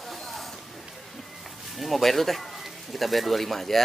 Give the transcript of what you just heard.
Ini mau bayar dulu teh. Kita bayar 25 aja.